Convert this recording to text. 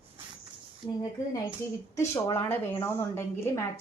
നിങ്ങൾക്ക് നൈറ്റി വിത്ത് ഷോളാണ് വേണമെന്നുണ്ടെങ്കിൽ.